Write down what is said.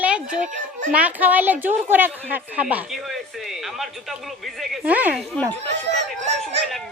না খাওয়াইলে জোর করে খাবা। কি হয়েছে? আমার জুতাগুলো ভিজে গেছে। হ্যাঁ, না। জুতা শুকাতে কত সময় লাগবে?